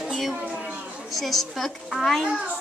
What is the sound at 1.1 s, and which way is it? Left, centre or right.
A woman's voice, centre.